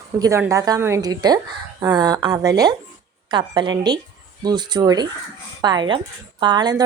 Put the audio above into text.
എനിക്കിതുണ്ടാക്കാൻ വേണ്ടിയിട്ട് അവൽ, കപ്പലണ്ടി, ബൂസ്റ്റ് പൊടി, പഴം, പാളയം.